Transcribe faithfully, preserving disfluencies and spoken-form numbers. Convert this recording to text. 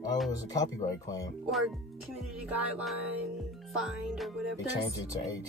Oh, it was a copyright claim. Or community guideline, find, or whatever. They changed it to eighteen.